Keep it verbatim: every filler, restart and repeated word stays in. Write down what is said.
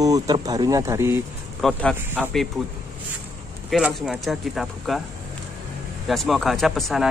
Terbarunya dari produk A P Boot. Oke, langsung aja kita buka. Ya, semoga aja pesanan.